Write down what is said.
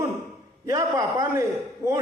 या पापाने.